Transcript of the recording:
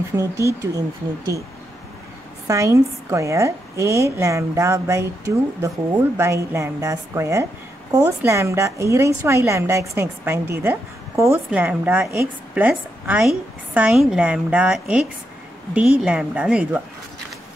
Infinity to infinity sine square a lambda by 2 the whole by lambda square cos lambda e raise to I lambda എക്സിനെ expand ചെയ്ത് cos lambda x plus I sine lambda x d lambda എന്ന് എഴുതുക.